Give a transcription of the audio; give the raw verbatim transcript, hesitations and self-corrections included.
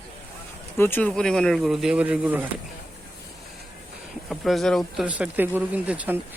প্রচুর পরিমাণের গরু দিয়াবাড়ির গরু হাটে। আপনারা যারা উত্তরের সাইড থেকে গরু কিনতে চান।